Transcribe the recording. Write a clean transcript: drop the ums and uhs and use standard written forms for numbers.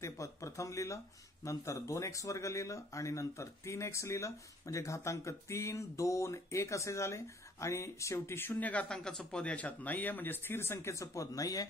ते पद प्रथम लिहिलं, नंतर 2x वर्ग लिहिलं आणि नंतर 3x लिहिलं, म्हणजे घातांक 3 2 1 असे झाले. आणि शेवटी शून्य घातांकाचं पद याच्यात नाहीये, म्हणजे स्थिर संख्येचं पद नाहीये.